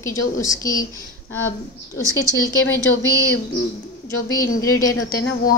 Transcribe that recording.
कि जो उसके छिलके में जो भी इंग्रेडिएंट होते हैं ना, वो।